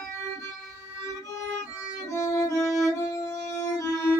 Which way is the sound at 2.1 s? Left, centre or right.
Left.